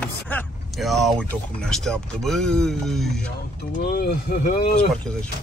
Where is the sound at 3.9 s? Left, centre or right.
Left.